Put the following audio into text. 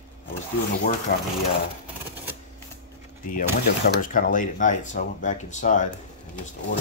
I was doing the work on the window covers kind of late at night, so I went back inside and just ordered.